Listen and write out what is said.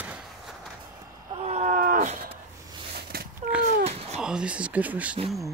Oh, this is good for snow.